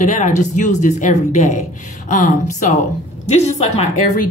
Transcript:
That I just use this every day. So this is just like my everyday.